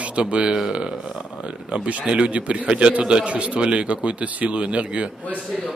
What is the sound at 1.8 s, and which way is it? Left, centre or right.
Speech, right.